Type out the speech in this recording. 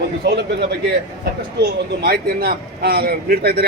ಒಂದು ಸೌಲಭ್ಯಗಳ ಬಗ್ಗೆ ಸಾಕಷ್ಟು ಒಂದು ಮಾಹಿತಿಯನ್ನ ನೀಡ್ತಾ ಇದ್ದಾರೆ.